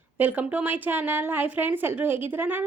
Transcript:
Welcome to my channel. Hi friends, ಎಲ್ಲರೂ ಹೇಗಿದ್ದೀರಾ? ನಾನು